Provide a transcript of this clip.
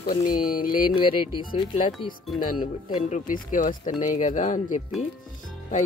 కొన్ని లేని వెరైటీస్ ఇట్లా తీసుకున్నాను. 10 రూపీస్కే వస్తున్నాయి కదా అని చెప్పి.